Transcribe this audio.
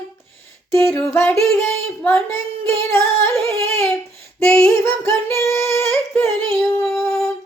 திருவடிகை வணங்கினாலே தெய்வம் கண்ணில் தெரியும்.